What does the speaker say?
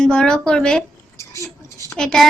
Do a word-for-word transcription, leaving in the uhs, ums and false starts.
বড় করবে। এটা।